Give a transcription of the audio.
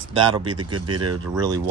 That'll be the good video to really watch.